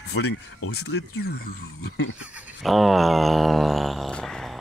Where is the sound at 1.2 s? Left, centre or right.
Left.